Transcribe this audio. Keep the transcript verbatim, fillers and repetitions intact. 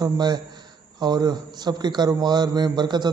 फरमाए और सबके कारोबार में बरकत।